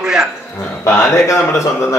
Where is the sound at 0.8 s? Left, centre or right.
Centre.